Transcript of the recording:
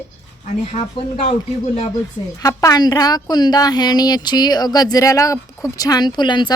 आणि हा पण गावठी गुलाबच आहे. हा पांढरा कुंदा आहे आणि याची गजऱ्याला खूप छान फुलांचा.